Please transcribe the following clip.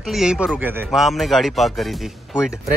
यहीं पर रुके थे, वहाँ हमने गाड़ी पार्क करी थी क्विड।